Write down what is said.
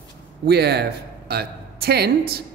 We have a tent.